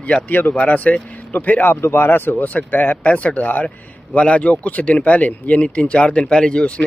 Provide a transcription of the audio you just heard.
जाती है दोबारा से, तो फिर आप दोबारा से हो सकता है 65,000 वाला जो कुछ दिन पहले यानी 3-4 दिन पहले जो उसने।